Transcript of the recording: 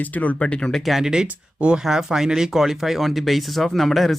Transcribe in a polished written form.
ലിസ്റ്റിൽ ഉൾപ്പെട്ടിട്ടുണ്ട്. Candidates who have finally qualify on the basis of നമ്മുടെ.